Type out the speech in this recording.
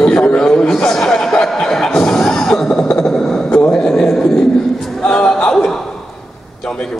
Heroes. Go ahead, Anthony. I would. Don't make it.